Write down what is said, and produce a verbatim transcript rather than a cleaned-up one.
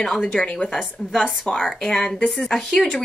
On the journey with us thus far, and this is a huge